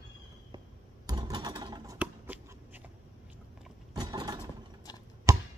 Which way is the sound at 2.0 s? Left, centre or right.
Centre.